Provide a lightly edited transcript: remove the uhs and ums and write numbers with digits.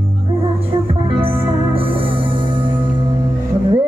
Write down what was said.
Without you by my side.